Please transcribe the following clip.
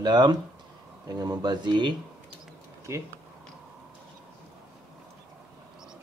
Dalam, jangan membazir. Okey.